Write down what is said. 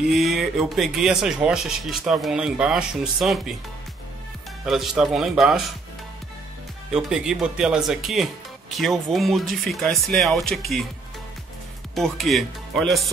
E eu peguei essas rochas que estavam lá embaixo no sump. Elas estavam lá embaixo. Eu peguei e botei elas aqui, que eu vou modificar esse layout aqui. Por quê? Olha só.